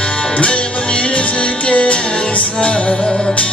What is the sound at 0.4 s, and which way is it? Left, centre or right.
Music, left.